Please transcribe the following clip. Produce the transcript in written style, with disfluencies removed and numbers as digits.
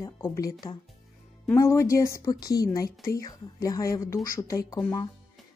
Обліта. Мелодія спокійна й тиха лягає в душу тайкома.